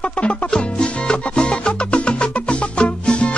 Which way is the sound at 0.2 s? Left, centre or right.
Left.